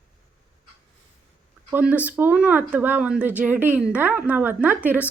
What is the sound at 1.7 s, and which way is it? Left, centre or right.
Speech, centre.